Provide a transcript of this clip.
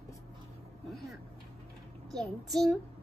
然后眼睛。